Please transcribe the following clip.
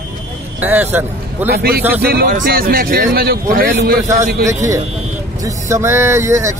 ऐसा नहीं, पुलिस अभी कितने लोग थे इसमें एक्सीडेंट में जो घायल हुए? देखिए, जिस समय ये।